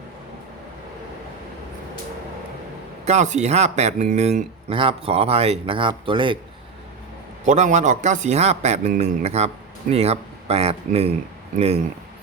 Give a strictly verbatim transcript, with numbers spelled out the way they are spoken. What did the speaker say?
เก้าสี่ห้าแปดหนึ่งหนึ่งนะครับ ขออภัยนะครับ ตัวเลข ผลรางวัลออก เก้าสี่ห้าแปดหนึ่งหนึ่ง นะครับ นี่ครับ แปดหนึ่งหนึ่ง